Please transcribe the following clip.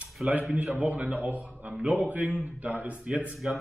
Vielleicht bin ich am Wochenende auch am Nürburgring. Da ist jetzt ganz